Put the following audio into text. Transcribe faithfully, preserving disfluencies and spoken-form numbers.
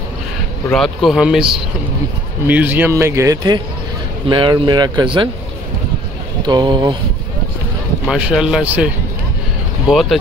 रात को हम इस म्यूज़ियम में गए थे, मैं और मेरा कज़न। तो माशाल्लाह से बहुत।